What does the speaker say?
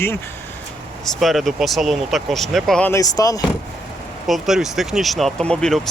Спереду по салону також непоганий стан. Повторюсь, технічно автомобіль.